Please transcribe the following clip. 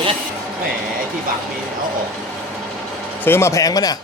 แหมไอ้ที่บังมีเอาออก ซื้อมาแพงปะเนี่ย